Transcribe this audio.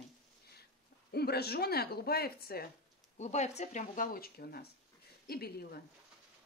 Умбра жженая, голубая ФЦ. Голубая ФЦ прям в уголочке у нас. И белила.